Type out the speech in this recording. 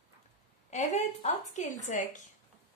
Evet, at gelecek.